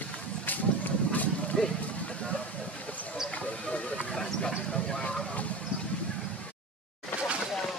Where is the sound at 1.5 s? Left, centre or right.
Centre.